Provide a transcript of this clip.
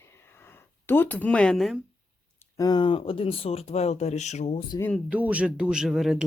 Тут в мене один сорт Wild Irish Rose, він дуже-дуже вередливий.